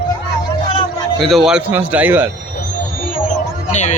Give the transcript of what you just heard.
তুমি তো world famous driver.